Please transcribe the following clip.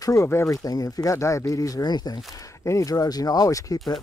True of everything. If you got diabetes or anything, any drugs, you know, always keep it.